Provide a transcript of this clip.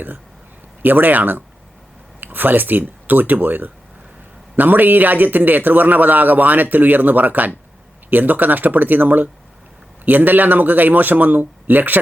എവിടെയാണ് ഫലസ്തീൻ തോറ്റുപോയത്? നമ്മുടെ ഈ രാജ്യത്തിന്റെ ത്രിവർണ്ണ പതാക വാനത്തിൽ ഉയർന്നു പറക്കാൻ എന്തൊക്കെ നഷ്ടപ്പെടുത്തി നമ്മൾ? എന്തെല്ലാം നമുക്ക് കൈമോശം വന്നു?